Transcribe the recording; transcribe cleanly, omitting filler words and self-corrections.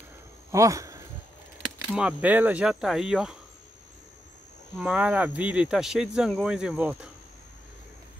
Ó, uma bela jataí, ó. Maravilha, e tá cheio de zangões em volta.